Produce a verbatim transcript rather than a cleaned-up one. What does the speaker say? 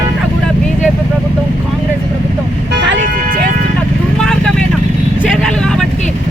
అంతా కూడా బీజేపీ ప్రభుత్వం, కాంగ్రెస్ ప్రభుత్వం కలిసి చేస్తున్న దుర్మార్గమైన చర్యలు కాబట్టి.